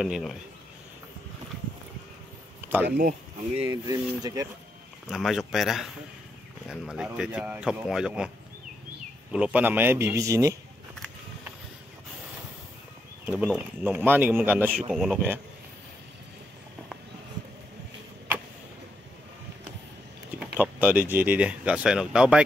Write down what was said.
Ni noi. Ian mo, angni dream jacket. Namaijok pera. Ian malikde tip top ong·aijok mo. Glove-ba namaia BBG-ni. Nokmani gimin gana suk ong·onok ia. Tip top tade jeri de. Ga·sainok. Da·o bike.